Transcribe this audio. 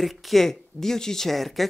Perché Dio ci cerca.